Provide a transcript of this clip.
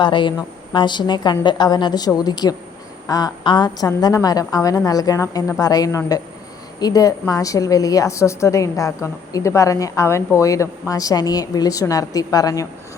പറയുന്നു. മാഷിനെ കണ്ട് അവനത് ചോദിക്കും. ആ ചന്ദനമരം അവന് നൽകണം എന്ന് പറയുന്നുണ്ട്. ഇത് മാഷിൽ വലിയ അസ്വസ്ഥതയുണ്ടാക്കുന്നു. ഇത് പറഞ്ഞ് അവൻ പോയതും മാഷ് അനിയെ വിളിച്ചുണർത്തി പറഞ്ഞു.